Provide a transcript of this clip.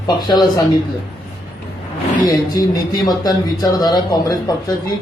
पक्षाला सांगितलं की यांची नीतिमत्ता आणि विचारधारा काँग्रेस पक्षाची.